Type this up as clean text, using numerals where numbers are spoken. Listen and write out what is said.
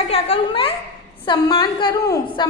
क्या करूं मैं? सम्मान करूं।